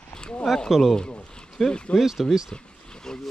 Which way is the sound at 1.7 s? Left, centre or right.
Left.